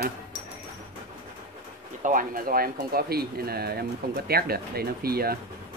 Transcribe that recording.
Phi to nhưng mà do em không có phi nên là em không có test được. Đây nó phi.